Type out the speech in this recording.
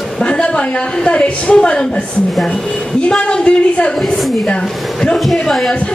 많아봐야 한 달에 15만 원 받습니다. 2만 원 늘리자고 했습니다. 그렇게 해봐야